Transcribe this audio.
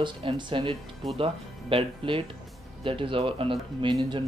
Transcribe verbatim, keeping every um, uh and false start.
And send it to the bed plate, that is our another main engine.